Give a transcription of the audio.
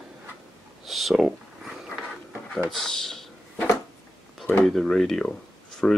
So let's play the radio. First.